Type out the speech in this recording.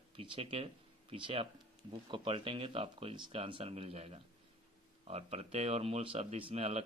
पीछे के पीछे आप बुक को पलटेंगे तो आपको इसका आंसर मिल जाएगा। और प्रत्यय और मूल शब्द इसमें अलग।